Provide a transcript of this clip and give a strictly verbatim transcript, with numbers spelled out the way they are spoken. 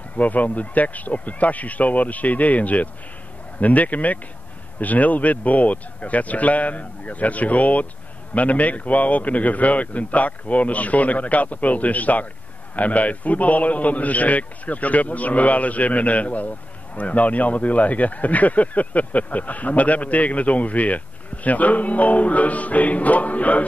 Waarvan de tekst op de tasje staat waar de C D in zit. Een dikke mik is een heel wit brood. Get ze klein, get ze groot. Met een mik waar ook een gevurkte tak, waar een schone katapult in stak. En bij het voetballen tot mijn schrik schupt ze me wel eens in mijn... Nou, niet allemaal tegelijk, hè. Maar dat betekent het ongeveer. Ja. De molensteen wordt juist.